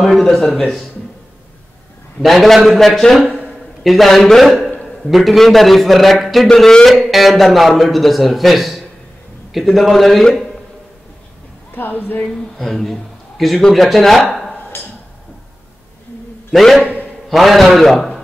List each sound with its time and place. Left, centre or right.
0.0 s a man's voice: centre
2.2 s a man's voice: centre
11.7 s speech: left
12.3 s a man's voice: centre
16.5 s a man's voice: centre